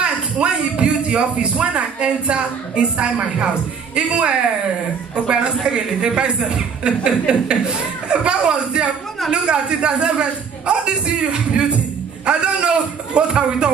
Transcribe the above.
When he built the office, when I enter inside my house, even if I was there, when I look at it, I said, but all this thing you are building, I don't know what I will talk.